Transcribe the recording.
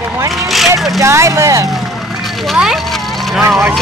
The one you said would die live. What? No, I